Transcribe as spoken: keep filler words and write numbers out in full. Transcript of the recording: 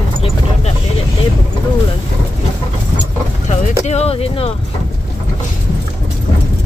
Đi bắt đầu đặt để để để bụng luôn rồi thử tiêu thế nào.